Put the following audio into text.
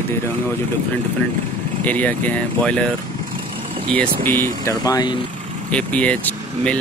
दे रहे होंगे, वो जो different different area के हैं, boiler, ESP, turbine, APH, mill।